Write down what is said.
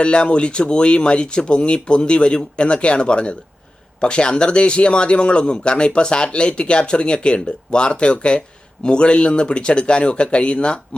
എല്ലാം ഒലിച്ചു പോയി മരിച്ച് പൊങ്ങി പൊന്തി വരും എന്നൊക്കെയാണ് പറഞ്ഞത്. പക്ഷേ അന്തർദേശീയ മാധ്യമങ്ങളൊന്നും, കാരണം ഇപ്പോൾ സാറ്റലൈറ്റ് ക്യാപ്ചറിംഗ് ഒക്കെ ഉണ്ട്, വാർത്തയൊക്കെ മുകളിൽ നിന്ന് പിടിച്ചെടുക്കാനും ഒക്കെ കഴിയുന്ന.